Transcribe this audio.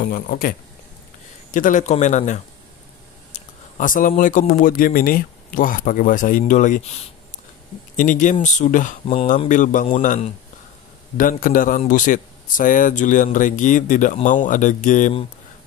Teman-teman. Oke, kita lihat komenannya. Assalamualaikum pembuat game ini. Wah, pakai bahasa Indo lagi. Ini game sudah mengambil bangunan dan kendaraan busit. Saya Julian Regi tidak mau ada game.